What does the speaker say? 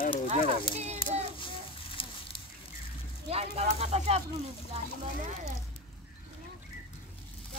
روژه ده.